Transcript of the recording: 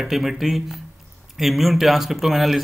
Cytometry, immune transcriptome analysis.